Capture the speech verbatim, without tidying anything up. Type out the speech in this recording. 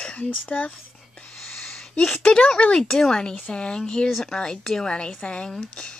And stuff. You, they don't really do anything. He doesn't really do anything.